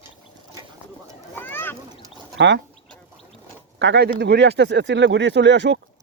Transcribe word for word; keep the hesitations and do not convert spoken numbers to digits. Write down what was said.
হ্যাঁ কাকা, এদিক দিয়ে ঘুরিয়ে আসতে চিনলে ঘুরিয়ে চলে আসুক।